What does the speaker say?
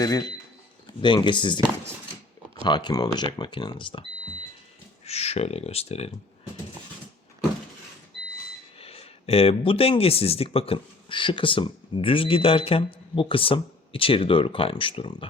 Bir dengesizlik hakim olacak makinenizde. Şöyle gösterelim. Bu dengesizlik, bakın şu kısım düz giderken bu kısım içeri doğru kaymış durumda.